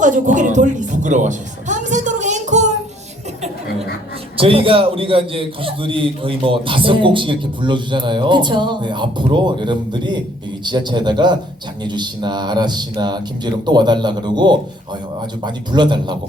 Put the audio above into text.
가지고 고개를 돌리세요. 부끄러워하셨어. 밤새도록 앵콜. 네. 우리가 이제 가수들이 거의 뭐 5곡씩 이렇게 불러주잖아요. 그쵸. 네, 앞으로 여러분들이 이 지하철에다가 장예주 씨나 아라 씨나 김재룡 또 와달라 그러고 아주 많이 불러달라고.